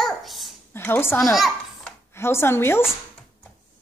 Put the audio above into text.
A house on wheels?